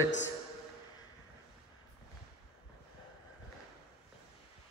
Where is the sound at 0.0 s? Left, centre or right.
Left.